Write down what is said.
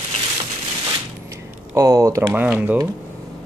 Otro mando.